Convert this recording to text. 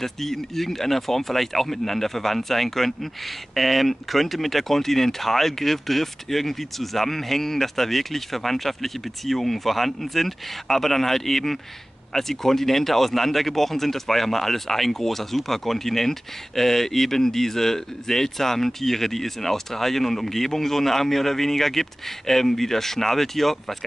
Dass die in irgendeiner Form vielleicht auch miteinander verwandt sein könnten. Könnte mit der Kontinentaldrift irgendwie zusammenhängen, dass da wirklich verwandtschaftliche Beziehungen vorhanden sind, aber dann halt eben, als die Kontinente auseinandergebrochen sind, das war ja mal alles ein großer Superkontinent, eben diese seltsamen Tiere, die es in Australien und Umgebung so mehr oder weniger gibt, wie das Schnabeltier, weiß gar